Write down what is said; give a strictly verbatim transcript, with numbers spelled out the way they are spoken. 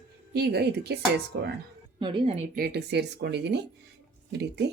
ಈಗ ಇದಕ್ಕೆ ಸೇರಿಸ್ಕೊಳ್ಳೋಣ. ನೋಡಿ, ನಾನು ಈ ಪ್ಲೇಟಿಗೆ ಸೇರಿಸ್ಕೊಂಡಿದ್ದೀನಿ ಈ ರೀತಿ.